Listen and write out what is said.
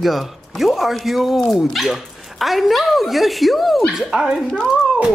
You are huge. I know, you're huge. I know.